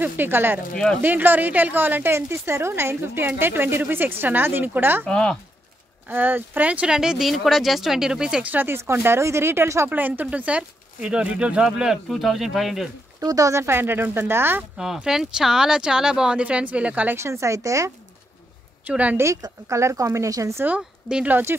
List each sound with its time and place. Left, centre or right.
0.0 s speech: right
5.0 s speech: centre
6.0 s speech: right
9.8 s speech: right
12.1 s speech: centre
13.2 s speech: right
14.8 s speech: centre
17.2 s speech: right
18.9 s speech: centre
19.7 s speech: right
20.6 s speech: centre